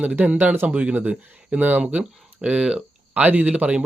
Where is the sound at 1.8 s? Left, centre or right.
Right.